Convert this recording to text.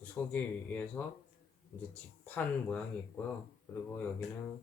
속이 위에서 이제 뒷판 모양이 있고요. 그리고 여기는.